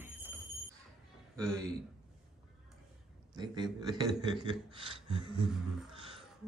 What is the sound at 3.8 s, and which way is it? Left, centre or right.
Speech, centre.